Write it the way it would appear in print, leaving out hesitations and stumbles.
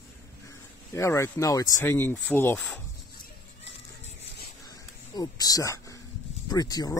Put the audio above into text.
Yeah, right now it's hanging full of, oops, pretty.